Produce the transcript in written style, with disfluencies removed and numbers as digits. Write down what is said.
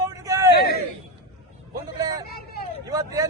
ಬಂಧುಗಳೇ, ಇವತ್ತೇನು.